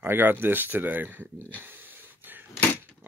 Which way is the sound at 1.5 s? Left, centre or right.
Right.